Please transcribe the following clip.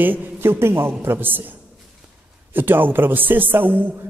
Que eu tenho algo para você. Eu tenho algo para você, Saul.